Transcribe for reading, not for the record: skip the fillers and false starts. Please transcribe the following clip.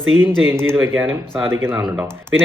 Scene change ചെയ്ത് വെക്കാനും സാധിക്കുന്നതാണ് കേട്ടോ. പിന്നെ